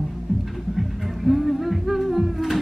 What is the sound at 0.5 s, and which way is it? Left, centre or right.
Music, centre.